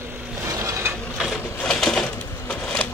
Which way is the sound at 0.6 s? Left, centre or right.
Right.